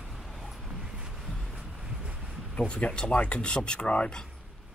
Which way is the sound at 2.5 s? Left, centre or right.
Left.